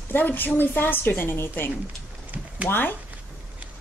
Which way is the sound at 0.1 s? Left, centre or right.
Left.